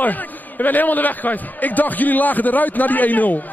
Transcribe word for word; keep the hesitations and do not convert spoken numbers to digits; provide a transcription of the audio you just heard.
Ik ben helemaal de weg kwijt. Ik dacht, jullie lagen eruit naar die één nul.